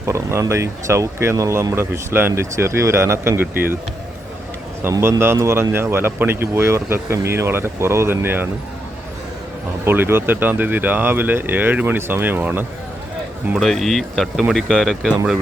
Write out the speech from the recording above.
പുറന്നാണ്ട ഈ ചൗക്ക എന്നുള്ള നമ്മുടെ ഫിഷ് ലാൻഡ് ചെറിയൊരു അനക്കം കിട്ടിയത്. സംഭവം എന്താന്ന് പറഞ്ഞാൽ വലപ്പണിക്ക് പോയവർക്കൊക്കെ മീൻ വളരെ കുറവ് തന്നെയാണ്. അപ്പോൾ 28-ാം തീയതി രാവിലെ 7 മണി സമയമാണ്. നമ്മുടെ ഈ തട്ടുമടിക്കാരൊക്കെ നമ്മുടെ.